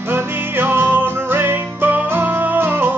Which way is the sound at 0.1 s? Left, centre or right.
Right.